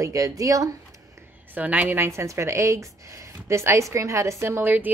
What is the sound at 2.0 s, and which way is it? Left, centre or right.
Speech, right.